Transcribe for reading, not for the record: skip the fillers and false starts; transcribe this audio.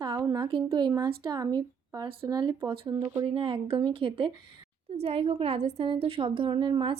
তাও না, কিন্তু এই মাছটা আমি পার্সোনালি পছন্দ করি না একদমই খেতে। তো যাই হোক, রাজস্থানে তো সব ধরনের মাছ।